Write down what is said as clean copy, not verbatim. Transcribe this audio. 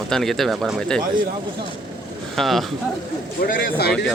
మొత్తానికి అయితే వ్యాపారం అయితే అయిపోయింది. ఓకే.